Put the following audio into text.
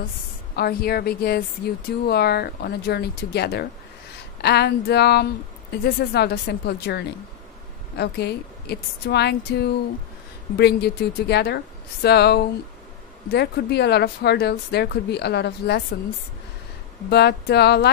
Are here because you two are on a journey together, and this is not a simple journey. Okay, it's trying to bring you two together. So there could be a lot of hurdles, there could be a lot of lessons, but life